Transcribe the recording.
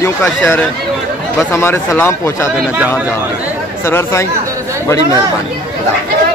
का शहर है, बस हमारे सलाम पहुंचा देना जहाँ जहाँ। सरवर साईं बड़ी मेहरबानी, खुदा।